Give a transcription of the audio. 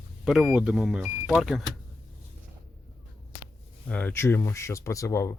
Переводимо ми в паркінг. Чуємо, що спрацював.